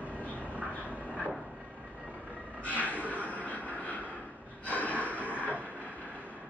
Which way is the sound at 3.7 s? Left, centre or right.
Left.